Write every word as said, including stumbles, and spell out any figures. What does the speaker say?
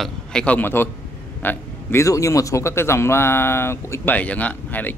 hay không mà thôi. Đấy. Ví dụ như một số các cái dòng loa của ích bảy chẳng hạn, hay là.